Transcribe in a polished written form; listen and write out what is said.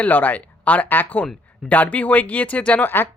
লড়াই। আর এখন ডার্বি হয়ে গিয়েছে যেন এক।